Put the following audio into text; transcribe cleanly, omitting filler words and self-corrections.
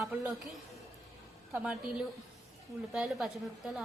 చేపల్లోకి టమాటీలు, ఉల్లిపాయలు, పచ్చిమిరపకాయలు.